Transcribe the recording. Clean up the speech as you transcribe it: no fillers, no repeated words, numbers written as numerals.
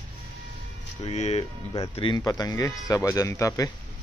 तो ये बेहतरीन पतंगे सब अजंता पे।